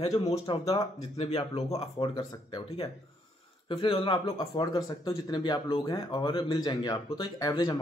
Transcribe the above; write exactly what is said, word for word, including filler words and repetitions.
है जो most of the जितने भी आप लोगों को अफोर्ड कर सकते हो, ठीक है। फिफ्टी डॉलर आप लोग अफोर्ड कर सकते हो जितने भी आप लोग हैं और मिल जाएंगे आपको, तो एक एवरेज।